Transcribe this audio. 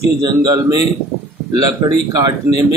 के जंगल में लकड़ी काटने में।